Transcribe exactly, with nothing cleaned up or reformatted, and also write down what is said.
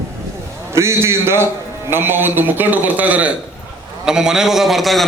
ಪ್ರೀತಿಯಿಂದ ನಮ್ಮ ಒಂದು ಮುಖಂಡರು ಬರ್ತಾ ಇದ್ದಾರೆ, ನಮ್ಮ ಮನೆ ಮಗ ಬರ್ತಾ ಇದ್ದಾನೆ.